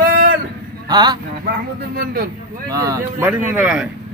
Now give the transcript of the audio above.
হ্যাঁ, মাহমুদুল মন্ডল। বাড়ি কোন জায়গায়?